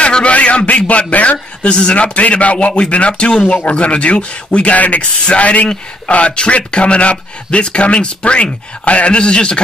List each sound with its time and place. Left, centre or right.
0.0 s a man's voice: left
1.6 s speech: left
2.0 s a man's voice: left
4.7 s a man's voice: left